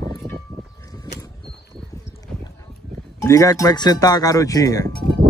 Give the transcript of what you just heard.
Diga aí como é que você tá, garotinha.